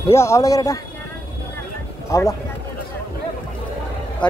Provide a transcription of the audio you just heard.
भैया आंवला क्या रेट है? आंवला।